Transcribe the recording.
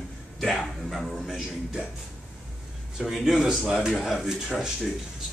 Down. Remember, we're measuring depth. So when you're doing this lab, you'll have the trusty